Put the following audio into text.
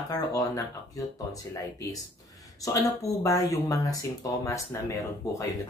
Nagkakaroon ng acute tonsillitis. So ano po ba yung mga simptomas na meron po kayo nito?